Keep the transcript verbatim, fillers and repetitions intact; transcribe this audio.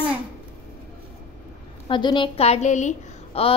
अजून एक कार्ड ले ली. और.